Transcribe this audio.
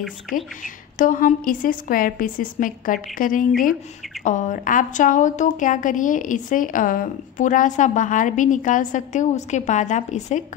इसके। तो हम इसे स्क्वायर पीसेस में कट करेंगे और आप चाहो तो क्या करिए, इसे पूरा सा बाहर भी निकाल सकते हो, उसके बाद आप इसे।